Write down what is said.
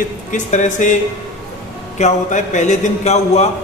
किस तरह से क्या होता है, पहले दिन क्या हुआ।